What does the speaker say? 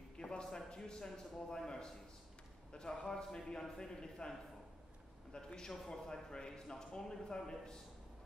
Give us that due sense of all thy mercies, that our hearts may be unfeignedly thankful, and that we show forth thy praise not only with our lips,